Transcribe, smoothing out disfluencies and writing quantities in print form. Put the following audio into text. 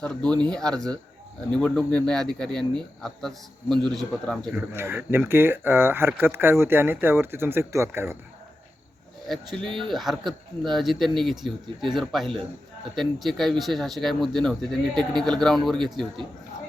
तर दोन्ही अर्ज निवडणूक निर्णय अधिकारी यांनी आत्ताच मंजुरीचे पत्र आमच्याकडे मिळाले. नेमके हरकत काय होती आणि त्यावरती तुमचा युक्तिवाद काय होता? ॲक्च्युली हरकत जी त्यांनी घेतली होती ते जर पाहिलं तर त्यांचे काही विशेष असे काही मुद्दे नव्हते. त्यांनी टेक्निकल ग्राउंडवर घेतली होती.